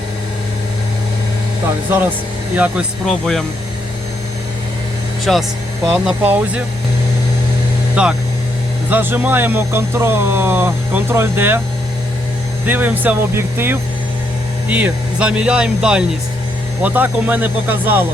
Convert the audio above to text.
Так, зараз якось спробуємо. Зараз на паузі. Так, зажимаємо Ctrl D, дивимося в об'єктив і заміряємо дальність. Отак у мене показало.